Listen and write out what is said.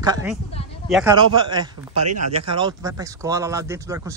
Hein? E a Carol vai... É, não parei nada. E a Carol vai pra escola lá dentro do ar-condicionado.